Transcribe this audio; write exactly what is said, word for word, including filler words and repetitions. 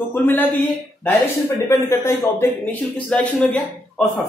तो कुल मिला के ये डायरेक्शन पर डिपेंड करता है कि ऑब्जेक्ट इनिशियल किस डायरेक्शन में गया और।